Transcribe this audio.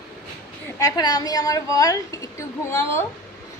এখন আমি আমার বর একটু ঘুমাবো।